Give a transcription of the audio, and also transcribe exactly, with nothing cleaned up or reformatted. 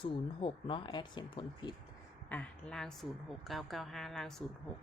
ศูนย์หก เนาะแอดเขียนผลผิด อ่ะ ล่าง ศูนย์ หก เก้า เก้า ห้า ล่าง ศูนย์ หก